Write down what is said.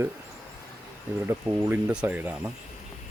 ഇവരുടെ പൂളിന്റെ സൈഡാണ്.